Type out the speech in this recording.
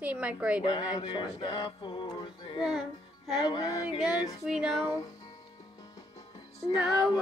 See Mike Gray doing it, I just want to do it. Then, I guess we know. No.